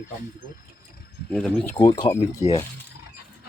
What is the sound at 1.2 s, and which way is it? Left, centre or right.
Speech, centre.